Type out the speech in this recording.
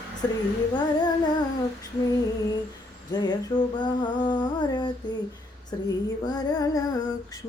Sri Varalakshmi Jaya శుభహారతి Sri Varalakshmi.